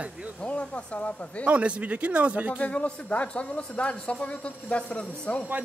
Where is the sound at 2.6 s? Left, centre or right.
Left.